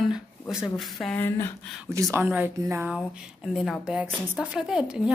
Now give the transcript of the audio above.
We also have a fan which is on right now, and then our bags and stuff like that. And yeah.